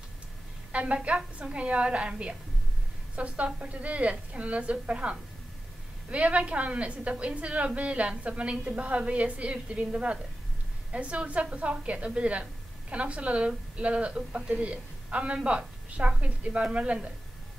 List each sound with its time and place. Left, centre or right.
0.7 s a woman's voice: right
3.4 s a woman's voice: right